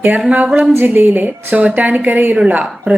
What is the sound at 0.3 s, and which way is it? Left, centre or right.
Speech, right.